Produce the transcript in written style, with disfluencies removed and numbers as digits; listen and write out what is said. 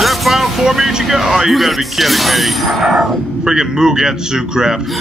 Is that final form Ichigo? Oh, you gotta be kidding me. Friggin' Mugetsu crap.